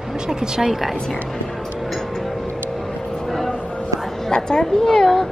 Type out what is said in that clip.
I wish I could show you guys here. That's our view.